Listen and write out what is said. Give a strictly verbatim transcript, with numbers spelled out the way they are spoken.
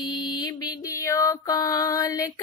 Video call.